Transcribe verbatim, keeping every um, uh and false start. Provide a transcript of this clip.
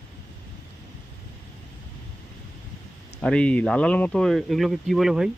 আর এই লাল লাল মতো এগুলোকে কি বলে ভাই?